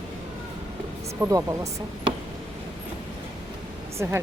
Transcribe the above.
Сподобалося. Взагалі.